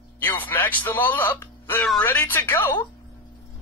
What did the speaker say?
You've matched them all up. They're ready to go.